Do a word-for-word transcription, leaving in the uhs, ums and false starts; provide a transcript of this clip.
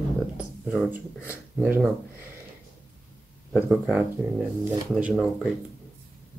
Bet, žodžiu, nežinau. Bet kokiu atveju ne, net nežinau, kaip.